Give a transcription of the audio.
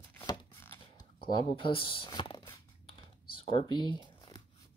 Clobbopus, Scorpy.